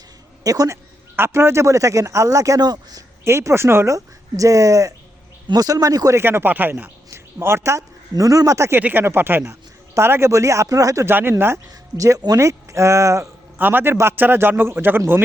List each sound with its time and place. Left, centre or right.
0.4 s speech: right
1.1 s speech: right
2.6 s speech: right
3.2 s a man's voice: right
3.8 s speech: right
5.5 s speech: right
6.1 s speech: right
7.1 s speech: right
8.1 s speech: right
8.7 s a man's voice: right
9.4 s speech: right
11.0 s a man's voice: right
11.9 s speech: right
13.6 s a man's voice: right